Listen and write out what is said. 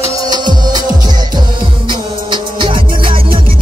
Yaa ñu laaj.